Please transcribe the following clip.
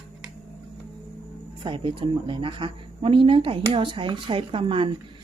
ใส่ไปจนหมดเลยนะคะ วันนี้เนื้อไก่ที่เราใช้ประมาณ